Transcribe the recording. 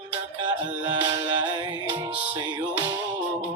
Nakaalalay sa'yo.